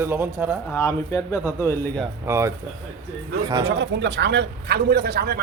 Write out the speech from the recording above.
লবণ ছাড়া? আমি পেট ব্যথা তো এর লিগা। আচ্ছা। সকালে ফোন দিলাম, সামনে খালু মইরাছে, সামনে।